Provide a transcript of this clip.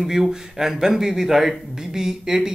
View, and when we write BBAT